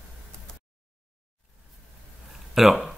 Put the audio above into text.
Alors,